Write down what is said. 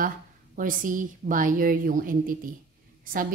Or si buyer yung entity. Sabi